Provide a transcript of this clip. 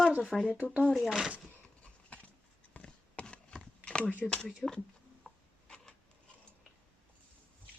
Bardzo fajny tutorial. Czekajcie, czekajcie.